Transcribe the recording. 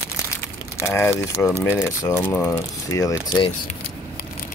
I had these for a minute, so I'm gonna see how they taste.